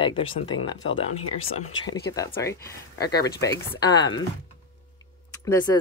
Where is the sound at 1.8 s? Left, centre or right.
Centre.